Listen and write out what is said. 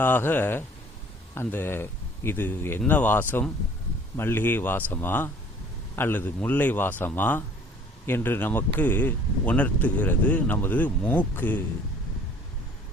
ஆக அந்த இது என்ன வாசம், மல்லிகை வாசமா அல்லது முல்லை வாசமா என்று நமக்கு உணர்த்துகிறது நமது மூக்கு.